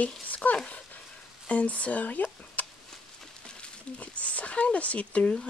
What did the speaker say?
Scarf. And so, yep. You can kind of see through.